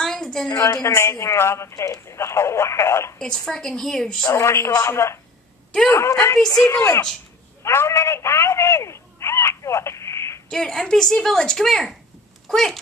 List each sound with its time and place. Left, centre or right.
0.0 s a sound: centre
0.5 s speech: left
3.2 s a woman's voice: centre
4.3 s speech: left
10.5 s a woman's voice: centre